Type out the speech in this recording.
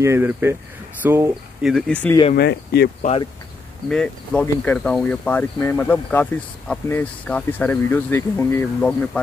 है इधर पे। सो इसलिए मैं ये पार्क में व्लॉगिंग करता हूँ। ये पार्क में मतलब काफ़ी अपने काफ़ी सारे वीडियोस देखे होंगे ये व्लॉग में।